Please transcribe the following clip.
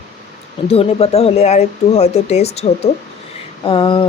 ধনে পাতা হলে আর একটু হয়তো টেস্ট হতো।